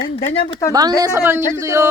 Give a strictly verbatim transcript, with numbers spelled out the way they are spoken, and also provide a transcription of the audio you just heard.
내년부터 막내 서방님도요.